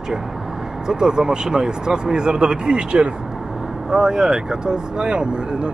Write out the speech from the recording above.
Co to za maszyna jest? Transport międzynarodowy Gwizdziel. Ojejka, to znajomy. No,